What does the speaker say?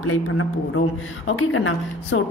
Apply பண்ண போகிறோம். Okay கண்ணா. So